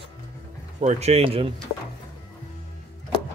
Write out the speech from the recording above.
Before I change them.